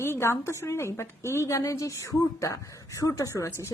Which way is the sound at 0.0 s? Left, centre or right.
Left.